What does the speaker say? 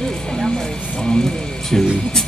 1, 2.